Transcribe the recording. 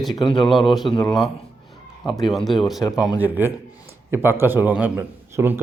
Chicken சொல்லலாம், ரோஸ்ட்டுன்னு சொல்லலாம். அப்படி வந்து ஒரு சிறப்பாக அமைஞ்சிருக்கு. இப்போ அக்கா சொல்லுவாங்க, சொல்லுங்கக்கா.